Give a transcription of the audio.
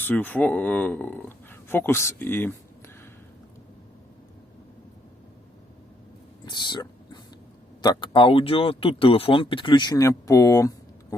Фокус і все. Так, аудіо. Тут телефон, підключення по.